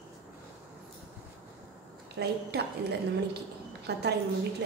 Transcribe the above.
லைட்டாக இதில் இந்த மணிக்கு கத்தாழை நம்ம வீட்டில்.